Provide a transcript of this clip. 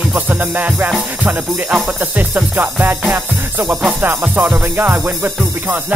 Busting the mad raps, trying to boot it up, but the system's got bad caps. So I bust out my soldering iron with Rubicon's.